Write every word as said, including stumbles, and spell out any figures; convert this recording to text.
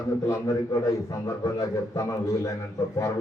కార్మికులందరికీ కూడా ఈ సందర్భంగా చెప్తాను, వీలైనంత త్వరలో.